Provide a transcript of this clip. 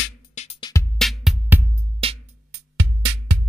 (no speech)